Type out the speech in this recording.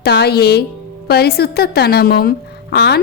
தாயே, பரிசுத்தத்தனமும்.